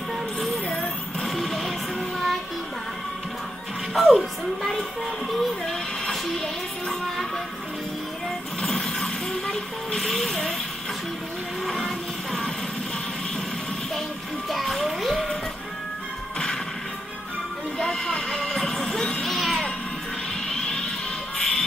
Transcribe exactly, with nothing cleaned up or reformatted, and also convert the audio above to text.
Come get her. She dancing like a bop, bop. Oh, somebody come get her. She dancing like a critter. Somebody come get her. She dancing like a bop, bop. Thank you, Galilee. I mean, Darkon, I don't know which one's which, and...